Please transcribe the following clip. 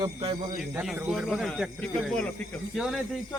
काय बघा. पिकअप बोला, पिकअप. नाही ते.